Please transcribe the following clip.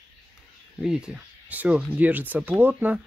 Видите, все держится плотно.